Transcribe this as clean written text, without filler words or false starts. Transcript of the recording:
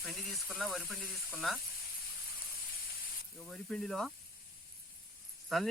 పిండి తీసుకున్నా, వరిపిండి తీసుకున్నా. వరిపిండిలో.